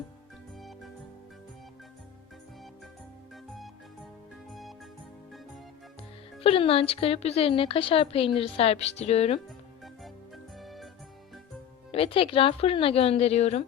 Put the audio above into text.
Fırından çıkarıp üzerine kaşar peyniri serpiştiriyorum. Ve tekrar fırına gönderiyorum.